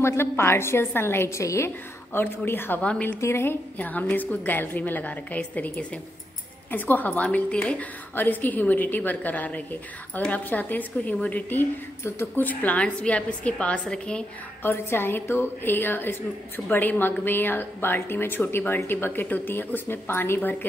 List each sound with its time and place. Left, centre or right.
0.0 s a woman's voice: left
2.1 s a woman's voice: left
2.8 s a woman's voice: centre
3.2 s a woman's voice: left
3.7 s a woman's voice: left
14.6 s a woman's voice: left